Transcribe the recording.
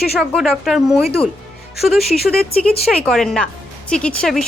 বিশেষজ্ঞ ডক্টর মইদুল শুধু শিশুদের চিকিৎসাই করেন না, চিকিৎসা।